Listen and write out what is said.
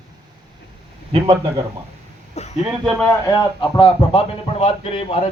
હિંમતનગરમાં. એવી રીતે મેં અહીંયા આપણા પ્રભાબેને પણ વાત કરી, મારે.